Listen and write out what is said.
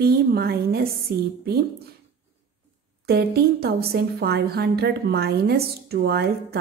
Minus CP, 13,500 minus 12.